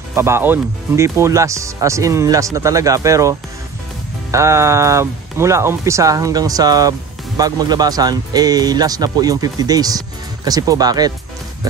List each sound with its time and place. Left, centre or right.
0.1 s speech: centre